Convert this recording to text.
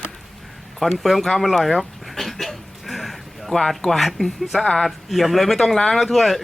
Confirm ความอร่อยครับ กวาดกวาดสะอาดเอี่ยมเลยไม่ต้องล้างแล้วถ้วย